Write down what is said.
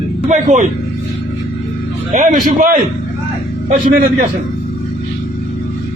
ভাই কই? এ মিশুক ভাই, এই শুনেন, এদিকে আসেন।